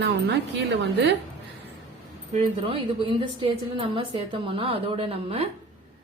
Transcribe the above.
ஆகும்னா கீழே வந்து விழுந்துரும். இது இந்த ஸ்டேஜில் நம்ம சேர்த்தோம்னா அதோட நம்ம